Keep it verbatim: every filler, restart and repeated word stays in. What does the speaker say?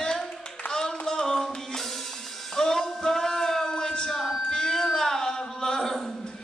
A long year over which I feel I've learned.